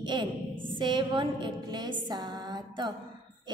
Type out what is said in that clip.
N, seven એટલે સાત.